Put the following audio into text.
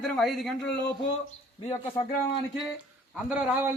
5 గంటల లోపు మీ యొక్క స్వగ్రామానికి అందరూ రావాలి.